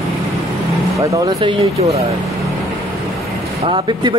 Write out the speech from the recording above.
Pakita ko lang sa inyo yung itsura. 50 by